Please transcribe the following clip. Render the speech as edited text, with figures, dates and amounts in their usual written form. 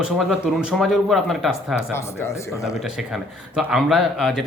সমাজ বা তরুণ সমাজের উপর আপনার একটা আস্থা আছে আপনাদের, তাই তো? দাবিটা সেখানে। তো আমরা যেটা